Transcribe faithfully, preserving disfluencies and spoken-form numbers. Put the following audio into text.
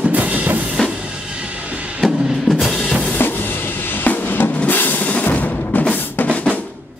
(no speech)